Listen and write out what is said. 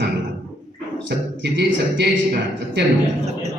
चांगला. किती? 87 का 97?